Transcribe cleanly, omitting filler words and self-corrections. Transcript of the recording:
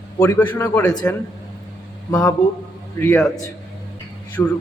পরিবেশনা করেছেন মাহবুব রিয়াজ। সুর।